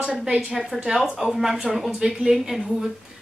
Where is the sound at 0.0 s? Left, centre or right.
Centre.